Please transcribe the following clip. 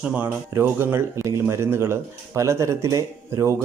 പ്രശ്നമാണ് രോഗങ്ങൾ അല്ലെങ്കിൽ മരുന്നുകൾ. പലതരത്തിലെ രോഗ.